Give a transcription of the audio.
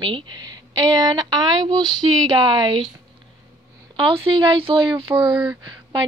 Me. And I will see you guys. I'll see you guys later for my